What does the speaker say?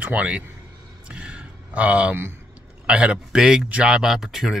20. I had a big job opportunity.